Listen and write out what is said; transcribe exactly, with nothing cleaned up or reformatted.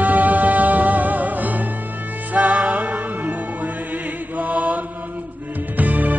Sáng mũi con thuyền.